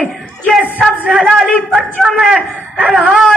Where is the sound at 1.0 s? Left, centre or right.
Centre.